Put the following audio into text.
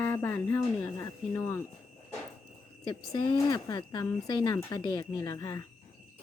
บ้านเฮาเนี่ยค่ะ พี่น้อง แซ่บๆค่ะตำใส่น้ำปลาแดกนี่แหละค่ะ